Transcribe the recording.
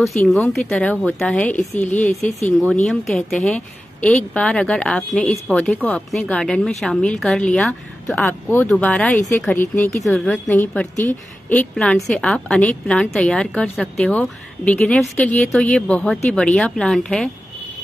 सींगों की तरह होता है, इसीलिए इसे सिंगोनियम कहते हैं। एक बार अगर आपने इस पौधे को अपने गार्डन में शामिल कर लिया तो आपको दोबारा इसे खरीदने की ज़रूरत नहीं पड़ती। एक प्लांट से आप अनेक प्लांट तैयार कर सकते हो। बिगिनर्स के लिए तो ये बहुत ही बढ़िया प्लांट है।